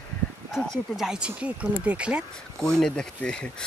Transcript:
ठीक छै तऽ जाइ छी कि कोनो देख लेत? कोई नहीं देखते।